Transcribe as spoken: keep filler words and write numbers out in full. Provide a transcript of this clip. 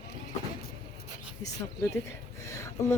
Hesapladık. Allah.